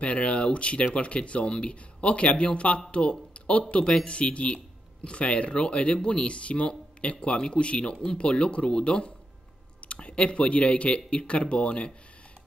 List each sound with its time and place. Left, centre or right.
0.0 s speech: left